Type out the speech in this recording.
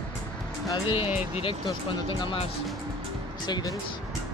Haré directos cuando tenga más seguidores.